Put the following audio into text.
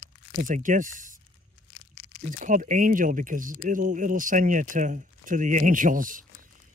Because I guess it's called Angel because it'll send you to the angels.